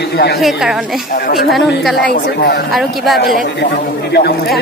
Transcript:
সেইকাৰণে ইমান সোনকালে আহিছোঁ। আৰু কিবা বেলেগ।